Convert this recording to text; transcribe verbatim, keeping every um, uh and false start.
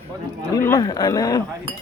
ลิ้นมาอันนี้